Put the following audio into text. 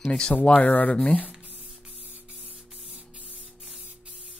Makes a liar out of me.